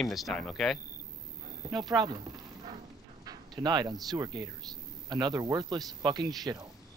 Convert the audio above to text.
This time, okay? No problem. Tonight on Sewer Gators, another worthless fucking shithole.